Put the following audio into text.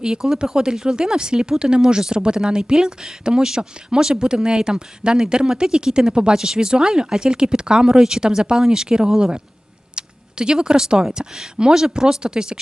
І коли приходить людина, всліпу ти не можеш зробити даний пілінг, тому що може бути в неї там даний дерматит, який ти не побачиш візуально, а тільки під камерою чи там запалення шкіри голови. Тоді використовується. Може просто, тобто, якщо